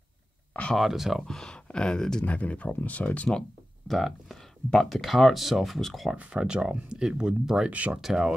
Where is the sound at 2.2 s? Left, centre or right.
Left.